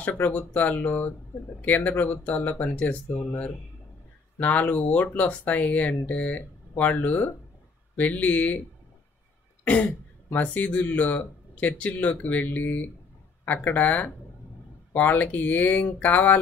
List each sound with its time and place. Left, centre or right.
0.0 s speech: left
10.3 s speech: left